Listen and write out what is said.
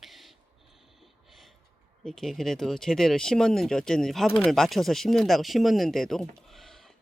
이렇게 그래도 제대로 심었는지 어쨌는지 화분을 맞춰서 심는다고 심었는데도.